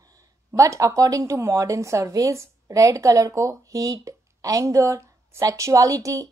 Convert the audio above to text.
But according to modern surveys, red colour को heat, anger, sexuality.